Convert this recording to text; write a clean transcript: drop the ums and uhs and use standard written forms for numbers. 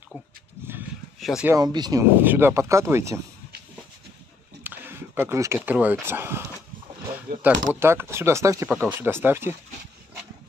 Сейчас я вам объясню. Сюда подкатываете, как крышки открываются. Так, вот так. Сюда ставьте пока, вот сюда ставьте.